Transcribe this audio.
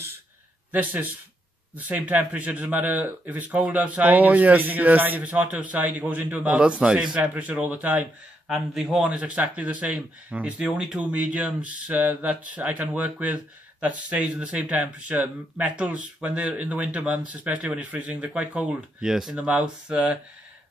This is the same temperature, doesn't matter if it's cold outside, if it's freezing outside, if it's hot outside, it goes into a mouth, that's nice. Same temperature all the time. And the horn is exactly the same. It's the only two mediums that I can work with that stays in the same temperature. Metals, when they're in the winter months, especially when it's freezing, they're quite cold in the mouth.